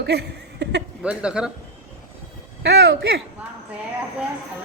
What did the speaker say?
બોલ તો ખરા. ઓકે.